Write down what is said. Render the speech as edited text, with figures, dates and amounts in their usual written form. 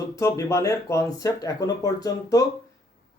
যুদ্ধ বিমানের কনসেপ্ট এখনো পর্যন্ত।